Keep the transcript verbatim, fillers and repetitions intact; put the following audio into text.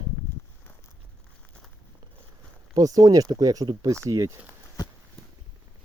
По соняшнику, якщо тут посіять.